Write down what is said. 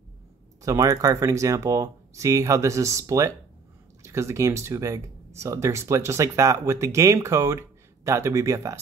So Mario Kart, for an example, see how this is split? It's because the game's too big. So they're split just like that with the game code .wbfs.